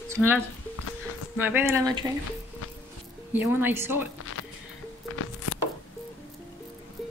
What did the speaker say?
Son las 9 de la noche y aún hay sol.